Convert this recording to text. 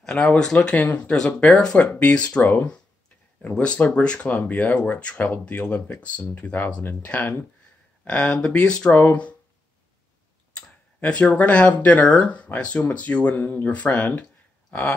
And I was looking, there's a Barefoot Bistro in Whistler, British Columbia, which held the Olympics in 2010. And the bistro, if you were going to have dinner, I assume it's you and your friend,